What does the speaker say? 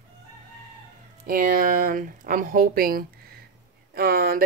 And I'm hoping that